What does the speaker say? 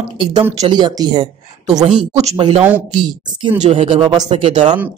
एकदम चली जाती है, तो वहीं कुछ महिलाओं की स्किन जो है गर्भावस्था के दौरान।